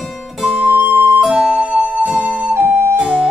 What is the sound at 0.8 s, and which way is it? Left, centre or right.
Music, right.